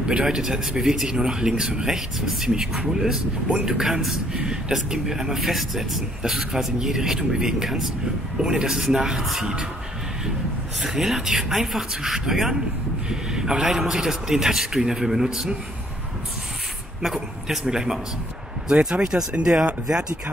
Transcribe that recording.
Bedeutet, es bewegt sich nur noch links und rechts, was ziemlich cool ist. Und du kannst das Gimbal einmal festsetzen, dass du es quasi in jede Richtung bewegen kannst, ohne dass es nachzieht. Das ist relativ einfach zu steuern, aber leider muss ich den Touchscreen dafür benutzen. Mal gucken, testen wir gleich mal aus. So, jetzt habe ich das in der vertikalen